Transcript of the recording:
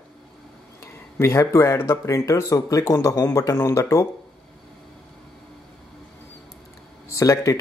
We have to add the printer, so click on the home button on the top, select it.